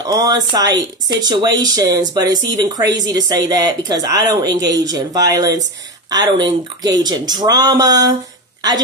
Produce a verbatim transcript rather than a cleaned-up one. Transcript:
On-site situations, but it's even crazy to say that because I don't engage in violence. I don't engage in drama. I just